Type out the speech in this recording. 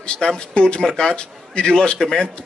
Estamos todos marcados ideologicamente.